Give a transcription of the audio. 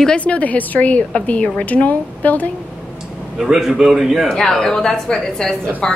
You guys know the history of the original building? The original building, yeah. Yeah, well, that's what it says. The